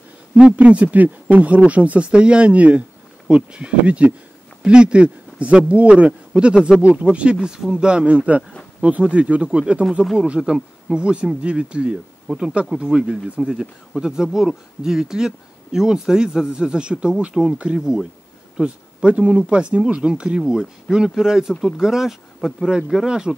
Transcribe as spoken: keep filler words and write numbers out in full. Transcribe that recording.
Ну, в принципе, он в хорошем состоянии. Вот, видите, плиты, заборы. Вот этот забор вообще без фундамента. Вот смотрите, вот такой вот, этому забору уже там, ну, восемь-девять лет. Вот он так вот выглядит. Смотрите, вот этот забор девять лет, и он стоит за, за, за счет того, что он кривой. То есть, поэтому он упасть не может, он кривой. И он упирается в тот гараж, подпирает гараж. Вот.